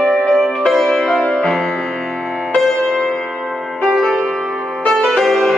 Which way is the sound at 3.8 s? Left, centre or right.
Centre.